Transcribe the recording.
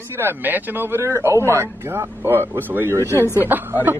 See that mansion over there? Oh my God. Oh, what's the lady right there? You can't see it.